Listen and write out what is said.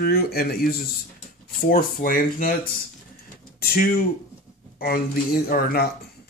And it uses 4 flange nuts, 2 on the, or not.